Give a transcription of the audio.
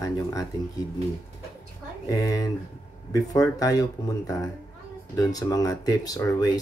Yung ating kidney. And before tayo pumunta doon sa mga tips or ways